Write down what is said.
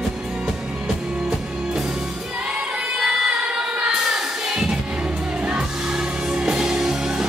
Quiero ya no más.